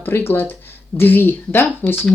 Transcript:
Наприклад, дві. Да? Ось.